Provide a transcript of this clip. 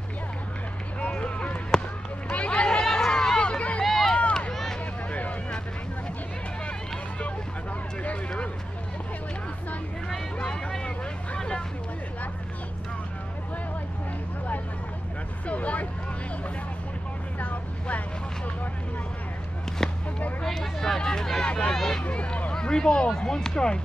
I thought they played early. Okay, wait, the sun. That's east. They play at like 10. That's too early. North, east, south, west. So north is right there. 3 balls, 1 strike.